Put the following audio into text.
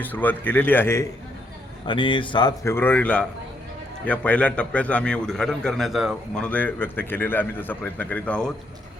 सुरुवात केलेली आहे आणि 7 फेब्रुवारीला या पहिल्या टप्प्याचं आम्ही उद्घाटन करण्याचा मनोदय व्यक्त केलेला आहे. आम्ही तसा प्रयत्न करीत आहोत.